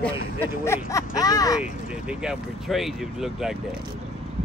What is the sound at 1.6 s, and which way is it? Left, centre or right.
Speech, centre.